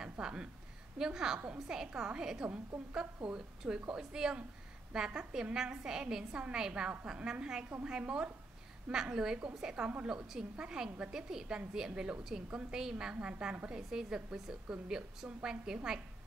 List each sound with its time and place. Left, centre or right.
0.0 s a sound: centre
0.9 s a woman's voice: centre
8.8 s a woman's voice: centre
13.0 s a woman's voice: right